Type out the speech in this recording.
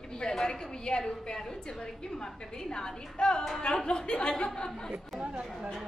ఇప్పటి వరకు ఉయ్యాలు ఊపారు, చివరికి మక్కది నాది.